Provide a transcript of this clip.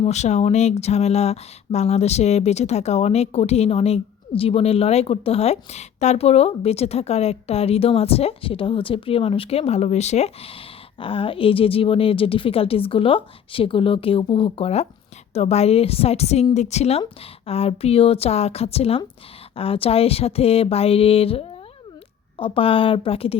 সমস্যা, অনেক ঝামেলা, বাংলাদেশে বেঁচে থাকা অনেক কঠিন, অনেক জীবনের লড়াই করতে হয়। তারপরও বেঁচে থাকার একটা রিদম আছে, সেটা হচ্ছে প্রিয় মানুষকে ভালোবেসে এই যে জীবনের যে ডিফিকাল্টিসগুলো সেগুলোকে উপভোগ করা। তো বাইরে সাইট সিইং দেখছিলাম আর প্রিয় চা খাচ্ছিলাম। চায়ের সাথে বাইরের অপার প্রাকৃতিক।